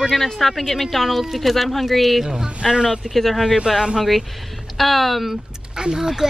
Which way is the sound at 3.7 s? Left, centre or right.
Centre.